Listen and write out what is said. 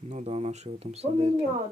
Ну да, на що його там садити. Поміняти.